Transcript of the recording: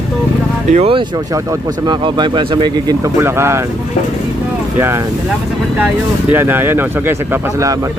Yun, so shout out po sa mga kababayan po sa may Guiguinto, Bulacan. Yan. Salamat sa Pandayo. Yan na, yan o. So guys, nagpapasalamat.